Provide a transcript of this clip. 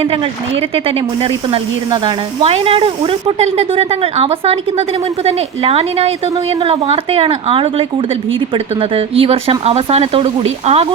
കേന്ദ്രങ്ങൾ നേരത്തെ തന്നെ മുന്നറിയിപ്പ് നൽകിയിരുന്നതാണ്. വയനാട് ഉരുൾപൊട്ടലിന്റെ ദുരന്തങ്ങൾ അവസാനിക്കുന്നതിന് മുൻപ് തന്നെ ലാനിന എത്തുന്നു എന്നുള്ള വാർത്തയാണ് ആളുകളെ കൂടുതൽ ഭീതിപ്പെടുത്തുന്നത്. ഈ വർഷം അവസാനത്തോടുകൂടി ആഗോള